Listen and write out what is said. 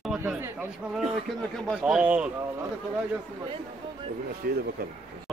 Çalışmalara erken erken başlayın. Sağ ol. Hadi kolay gelsin. O zaman şeye de bakalım.